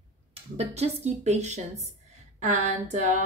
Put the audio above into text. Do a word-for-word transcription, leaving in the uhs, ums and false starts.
But just keep patience and uh,